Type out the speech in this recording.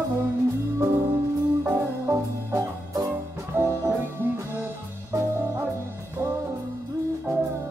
Take these lips, I just wanna lose them.